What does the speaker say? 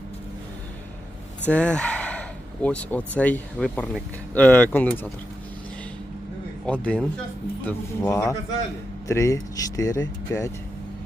Це ось оцей випарник, конденсатор. Один, два, три, чотири, п'ять.